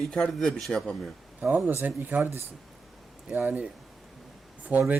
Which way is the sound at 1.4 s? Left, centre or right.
Right.